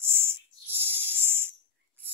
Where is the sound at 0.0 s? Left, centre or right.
Right.